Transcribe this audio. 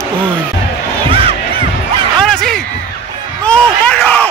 Uy. ¡Ahora sí! ¡No! ¡Mano!